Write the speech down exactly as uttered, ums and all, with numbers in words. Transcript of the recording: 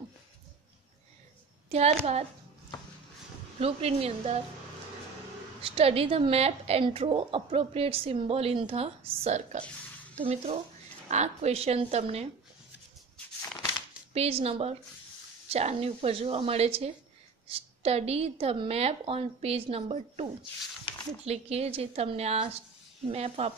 ત્યારબાદ બ્લુ પ્રિન્ટની અંદર Study the map and draw appropriate symbol in the circle. તો મિત્રો, આ ક્વેશ્ચન તમને પેજ નંબર ચારની ઉપર જોવા મળે છે. Study the map on page number two, એટલે કે જે તમને આ મેપ.